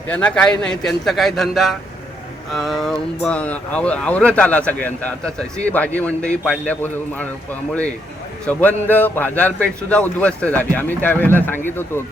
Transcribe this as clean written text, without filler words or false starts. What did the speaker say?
त्यांना काही नाही, त्यांचा काय धंदा आवरत आला सगळ्यांचा. आता तशी भाजी मंडई पाडल्यामुळे सबंध बाजारपेठसुद्धा उद्ध्वस्त झाली. आम्ही त्यावेळेला सांगित होतो.